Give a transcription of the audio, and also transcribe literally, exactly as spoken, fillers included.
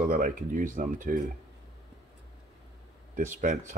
So that I could use them to dispense.